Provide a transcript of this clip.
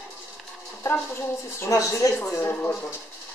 Трамп уже не У нас же есть зеркало, зеркало.